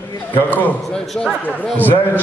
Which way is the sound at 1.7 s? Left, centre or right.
Left.